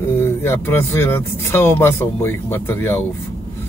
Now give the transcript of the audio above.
Ja pracuję nad całą masą moich materiałów.